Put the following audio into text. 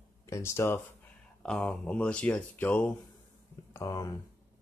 And stuff. I'm gonna let you guys go.